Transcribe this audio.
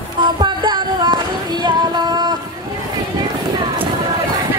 పడ్డారు వారు ఇయ్యాలో.